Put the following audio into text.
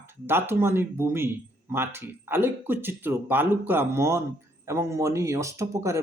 ধাতু মানে ভূমি, মাটি। আলেখ্য চিত্র, বালুকা, মন এবং মণি অষ্টপ্রকারের।